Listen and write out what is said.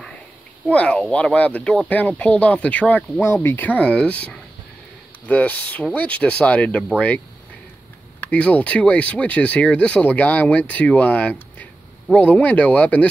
Well, why do I have the door panel pulled off the truck? Well, because the switch decided to break. These little two-way switches here, this little guy went to roll the window up, and this